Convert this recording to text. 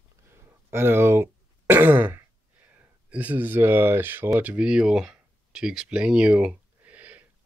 Hello. This is a short video to explain you.